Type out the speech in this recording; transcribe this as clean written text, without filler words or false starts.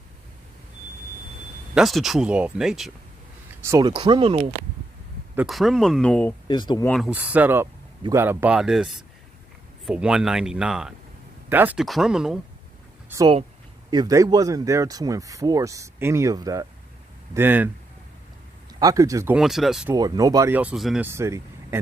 That's the true law of nature. So the criminal is the one who set up, you got to buy this for $1.99. That's the criminal. So if they wasn't there to enforce any of that, then I could just go into that store if nobody else was in this city and